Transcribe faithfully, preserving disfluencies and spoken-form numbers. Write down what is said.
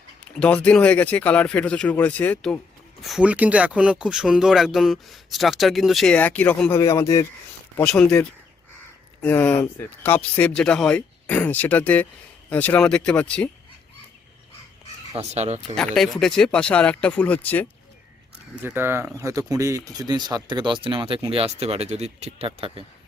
দশ দিন হয়ে গেছে, কালার ফেড হতে শুরু করেছে। তো ফুল কিন্তু এখনও খুব সুন্দর, একদম স্ট্রাকচার কিন্তু সেই একই রকমভাবে আমাদের পছন্দের কাপ শেপ যেটা হয় সেটাতে সেটা আমরা দেখতে পাচ্ছি। পাশে আরও একটা একটাই ফুটেছে, পাশে আর একটা ফুল হচ্ছে, যেটা হয়তো কুঁড়ি কিছুদিন সাত থেকে দশ দিনের মাথায় কুঁড়ি আসতে পারে যদি ঠিকঠাক থাকে।